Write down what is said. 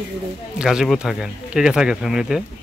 গাজীপুর থাকেন। কে কে থাকে ফ্যামিলিতে?